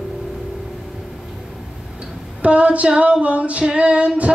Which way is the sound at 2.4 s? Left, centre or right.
Right.